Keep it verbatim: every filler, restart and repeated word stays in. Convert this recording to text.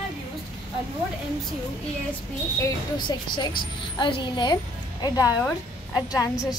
I have used a Node M C U E S P eight two six six, a relay, a diode, a transistor.